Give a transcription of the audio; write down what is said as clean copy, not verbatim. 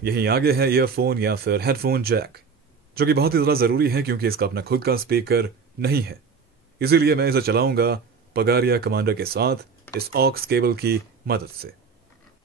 यहीं आगे है ईयरफोन या फिर हेडफोन जैक, जो कि बहुत ही ज़्यादा ज़रूरी है क्योंकि इसका अपना खुद का स्पीकर नहीं है। इसीलिए मैं इसे चलाऊंगा पगारिया कमांडर के साथ इस ऑक्स केबल की मदद से।